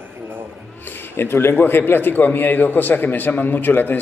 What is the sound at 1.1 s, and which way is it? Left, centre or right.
A man's voice, left.